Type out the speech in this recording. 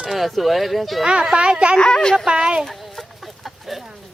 เออสวยเนี่ยสวย อ่ะไปจันวิ่งเข้าไป